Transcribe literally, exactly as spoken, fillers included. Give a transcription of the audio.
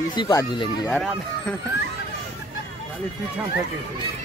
इसी पार झूलेंगे यार। खाली पीछा फेंके।